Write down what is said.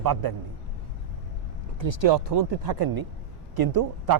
বাদ দেননি। ক্রিস্টি অর্থমন্ত্রী থাকেননি, কিন্তু।